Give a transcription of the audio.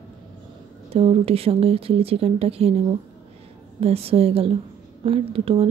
তো রুটির সঙ্গে চিলি চিকেনটা খেয়ে নেব, ব্যাস হয়ে গেল। আর দুটো।